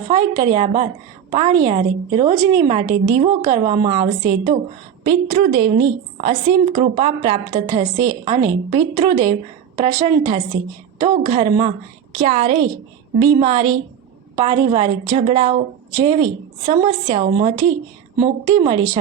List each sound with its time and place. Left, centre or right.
0.1 s a woman's voice: centre
18.6 s a woman's voice: centre